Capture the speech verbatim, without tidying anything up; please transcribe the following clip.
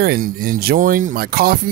And enjoying my coffee.